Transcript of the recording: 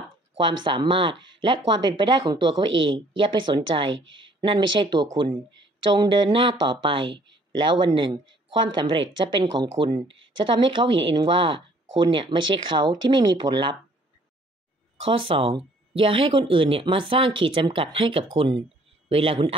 ความสามารถและความเป็นไปได้ของตัวเขาเอง อย่าไปสนใจ นั่นไม่ใช่ตัวคุณ จงเดินหน้าต่อไป แล้ววันหนึ่ง ความสำเร็จจะเป็นของคุณ จะทำให้เขาเห็นเองว่า คุณเนี่ยไม่ใช่เขาที่ไม่มีผลลัพธ์ ข้อ 2 อย่าให้คนอื่นเนี่ยมาสร้างขีดจำกัดให้กับคุณ เวลาคุณ